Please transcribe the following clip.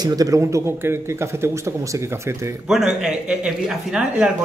Si no te pregunto con qué café te gusta, ¿cómo sé qué café te...? Bueno, al final el